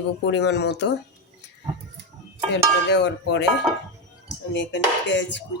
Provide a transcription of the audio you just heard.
পরিমাণ মতো। তেলটা দেওয়ার পরে আমি এখানে পেঁয়াজ।